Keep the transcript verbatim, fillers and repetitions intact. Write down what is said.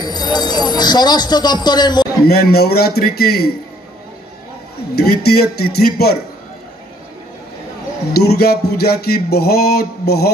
স্বরাষ্ট্র দপ্তরের। मैं नवरात्रि की द्वितीय तिथि पर दुर्गा पूजा की बहुत बहुत।